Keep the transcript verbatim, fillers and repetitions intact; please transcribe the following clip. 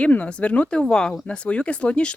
Потрібно звернути увагу на свою кислотність.